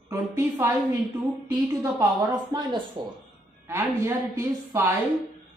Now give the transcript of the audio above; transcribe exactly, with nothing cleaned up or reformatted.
twenty-five into t to the power of minus four, and here it is five.